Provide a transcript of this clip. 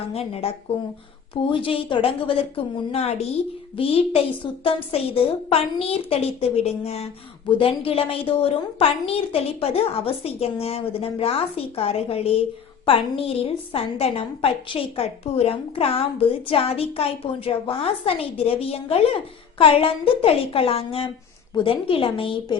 நடக்கும். பூஜை தொடங்குவதற்கு முன்னாடி வீட்டை சுத்தம் செய்து பன்னீர் தெளித்து விடுங்க. புதன்கிழமை தோறும் பன்னீர் தெளிப்பது அவசியங்க. மிதுனம் ராசிக்காரர்களே, பன்னீரில் சந்தனம், பச்சை கற்பூரம், கிராம்பு, ஜாதிக்காய் போன்ற வாசனை திரவியங்களை கலந்து தெளிக்கலாங்க. புதன்கிழமை.